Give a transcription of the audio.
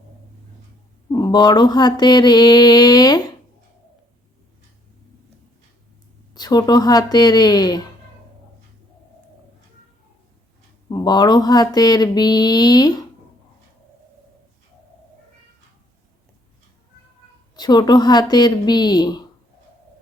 বড় হাতের এ, ছোট হাতের এ, বড় হাতের বি, ছোট হাতের বি।